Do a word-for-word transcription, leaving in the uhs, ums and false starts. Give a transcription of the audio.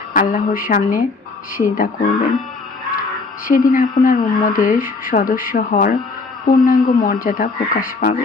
আল্লাহর সামনে সিজদা করবেন। সেদিন আপনার উম্মতের সদস্য হওয়ার পূর্ণাঙ্গ মর্যাদা প্রকাশ পাবে।